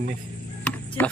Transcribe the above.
Ini.